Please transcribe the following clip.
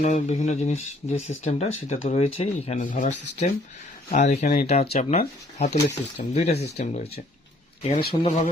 বিভিন্ন জিনিস যে সিস্টেমটা সেটা তো রয়েছেই, এখানে ধরার সিস্টেম, আর এখানে এটা হচ্ছে আপনার হাতলের সিস্টেম, দুইটা সিস্টেম রয়েছে এখানে সুন্দরভাবে।